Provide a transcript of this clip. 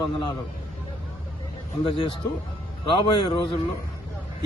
వందనాలు అందజేస్తూ రాబోయే రోజుల్లో.